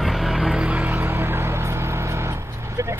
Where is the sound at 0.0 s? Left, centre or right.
Centre.